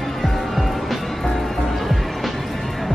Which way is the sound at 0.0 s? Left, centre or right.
Centre.